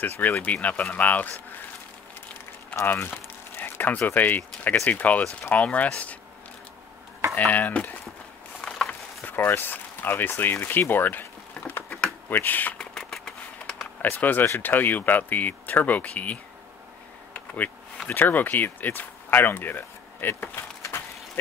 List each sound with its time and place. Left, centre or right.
0.0 s speech: left
2.7 s speech: left
7.5 s speech: left
8.6 s a sound: centre
9.2 s speech: left
12.7 s a sound: centre
14.0 s speech: left
18.0 s speech: left